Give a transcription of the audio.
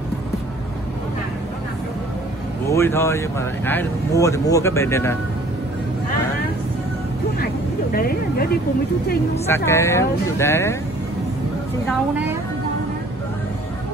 Vui thôi nhưng mà hái mua thì mua cái bình này nè. Chú Hải cũng rượu đế, nhớ đi cùng với chú Trinh. Sake uống rượu đế. Xì dầu nè.